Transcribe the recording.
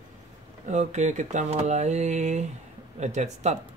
Oke, kita mulai pencet start.